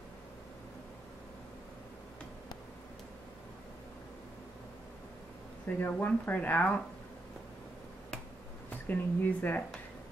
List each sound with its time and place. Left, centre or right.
5.8 s speech: left
8.6 s speech: left